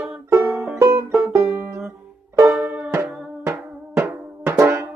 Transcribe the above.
(no speech)